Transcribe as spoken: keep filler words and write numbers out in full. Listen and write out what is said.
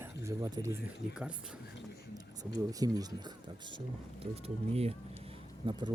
Вживати різних лікарств, особливо хімічних. Так що той, хто вміє на природі.